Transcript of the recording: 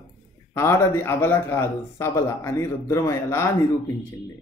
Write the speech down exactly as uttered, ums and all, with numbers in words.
ఆడది అబల కాదు సబల అని రుద్రమ ఎలా నిరూపించింది?